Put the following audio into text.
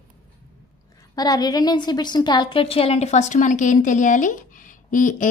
మరి ఆ redundancy బిట్స్ని calculate చేయాలంటే ఫస్ట్ మనకి ఏం తెలియాలి? ఈ